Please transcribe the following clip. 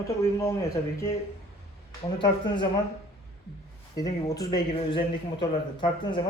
Motor uyumlu olmuyor tabii ki. Onu taktığın zaman, dediğim gibi 30 beygir ve üzerindeki motorlarda taktığın zaman.